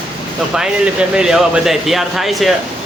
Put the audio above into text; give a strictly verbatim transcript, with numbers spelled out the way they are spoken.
તો finally family, હવે બધા તૈયાર થાય છે.